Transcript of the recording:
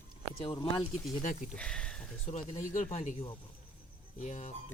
ह्याच्यावर माल किती हे दाखवतो. आता सुरुवातीला ही गळफांदी घेऊ आपण. एक.